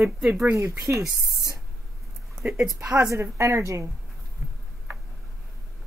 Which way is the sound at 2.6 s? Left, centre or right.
Right.